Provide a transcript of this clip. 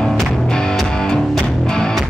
(no speech)